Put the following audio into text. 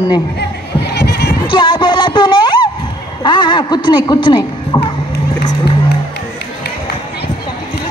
क्या बोला तूने? हाँ हाँ, कुछ नहीं कुछ नहीं.